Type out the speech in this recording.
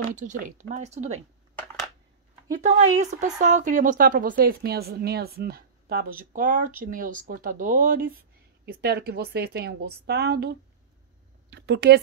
Muito direito, mas tudo bem. Então é isso, pessoal. Eu queria mostrar pra vocês minhas tábuas de corte, meus cortadores. Espero que vocês tenham gostado. Porque